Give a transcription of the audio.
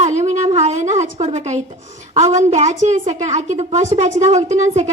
Aluminium ಹಾಳೆನ ಹಚ್ಕೊಡ್ಬೇಕಾಗಿತ್ತು. ಆ ಒಂದು batch second ಆಕಿದು first ಬ್ಯಾಚ್ದಾಗ ಹೋಗ್ತೀನಿ, ನಾನು ಸೆಕೆಂಡ್.